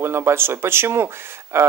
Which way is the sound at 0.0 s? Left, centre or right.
Right.